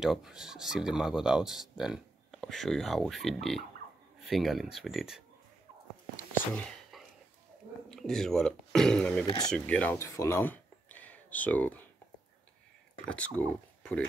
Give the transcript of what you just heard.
Up, sieve the maggot out, then I'll show you how we feed the fingerlings with it. So this is what I'm able to get out for now. So let's go put it.